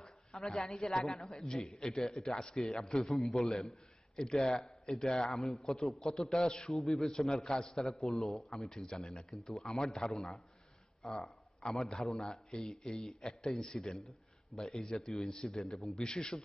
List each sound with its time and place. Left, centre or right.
0.4 s a man's voice: centre
6.6 s a man's voice: centre
8.6 s a man's voice: centre
10.1 s a man's voice: centre
11.0 s a sound: centre
12.1 s a man's voice: centre
13.6 s a man's voice: centre
14.5 s a man's voice: centre